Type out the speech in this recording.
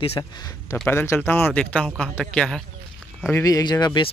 है। तो पैदल चलता हूँ और देखता हूँ कहाँ तक क्या है। अभी भी एक जगह बेस।